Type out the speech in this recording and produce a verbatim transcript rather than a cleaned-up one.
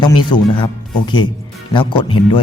ต้องมีศูนย์นะครับ โอเค แล้วกดเห็นด้วย